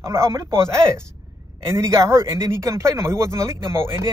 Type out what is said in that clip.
I'm like, oh, man, this boy's ass. And then he got hurt, and then he couldn't play no more. He wasn't elite no more. And then